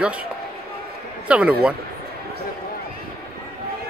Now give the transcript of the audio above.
Josh. Let's have another one.